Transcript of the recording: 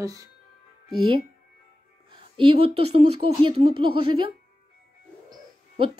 И? И вот то, что мужиков нет, мы плохо живем? Вот.